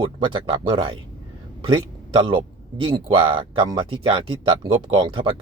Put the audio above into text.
ดว่าจะกลับเมื่อไหร่ พลิกตลบยิ่งกว่ากรรมาธิการที่ตัดงบกองทัพอากาศ